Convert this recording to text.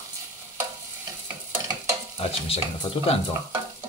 Ah, mi sa che ne ho fatto tanto.